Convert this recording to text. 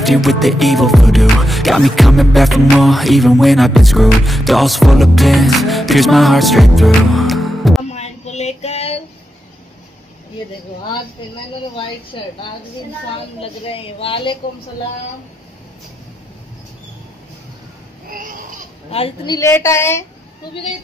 With the evil voodoo got me coming back for more, even when I've been screwed. Dolls full of pins, pierce my heart straight through. को लेकर ये देखो, आज पहना इन्होंने white shirt, आज भी इंसान लग रहे हैं। वालेकुम सलाम। आज इतनी लेट आए, तू भी गई।